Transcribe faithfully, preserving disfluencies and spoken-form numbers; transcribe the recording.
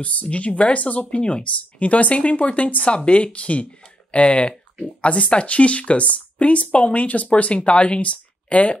De diversas opiniões. Então é sempre importante saber que é, as estatísticas, principalmente as porcentagens, é